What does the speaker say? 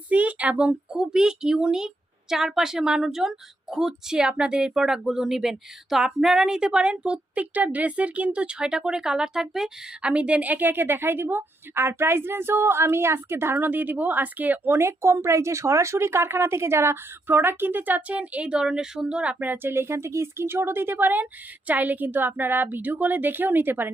এবং খুবই ইউনিক, চারপাশে মানুষজন খুঁজছে আপনাদের এই প্রোডাক্টগুলো নেবেন, তো আপনারা নিতে পারেন। প্রত্যেকটা ড্রেসের কিন্তু 6টা করে কালার থাকবে। আমি দেন একে একে দেখাই দিব। আর প্রাইস রেঞ্জও আমি আজকে ধারণা দিয়ে দিব। আজকে অনেক কম প্রাইজে সরাসরি কারখানা থেকে যারা প্রোডাক্ট কিনতে চাচ্ছেন এই ধরনের সুন্দর, আপনারা চাইলে এখান থেকে স্ক্রিনশটও দিতে পারেন, চাইলে কিন্তু আপনারা ভিডিও কলে দেখেও নিতে পারেন।